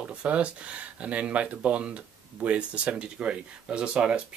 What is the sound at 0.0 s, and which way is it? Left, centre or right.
Speech, centre.